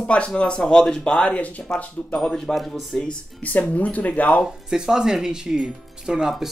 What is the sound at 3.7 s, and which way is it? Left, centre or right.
Speech, left.